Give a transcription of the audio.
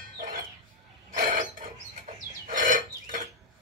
(no speech)